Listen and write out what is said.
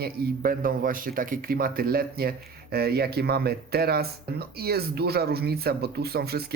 I będą właśnie takie klimaty letnie, jakie mamy teraz. No i jest duża różnica, bo tu są wszystkie